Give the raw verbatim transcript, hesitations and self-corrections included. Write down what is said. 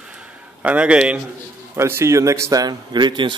And again, I'll see you next time. Greetings.